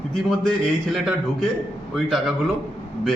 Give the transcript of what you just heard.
ইতিমধ্যে এই ছেলেটা ঢুকে ওই টাকাগুলো।